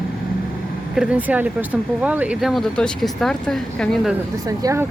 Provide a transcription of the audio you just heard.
Креденціалі проштампували, йдемо до точки старту Каміно де Сантьяго.